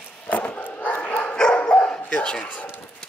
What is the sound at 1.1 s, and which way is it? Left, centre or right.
Dog, left.